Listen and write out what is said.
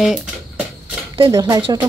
Tej ntawd hlais tso rau.